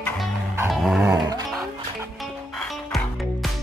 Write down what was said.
(no speech)